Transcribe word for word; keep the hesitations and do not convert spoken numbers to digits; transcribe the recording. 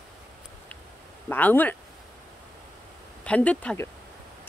마음을 반듯하게.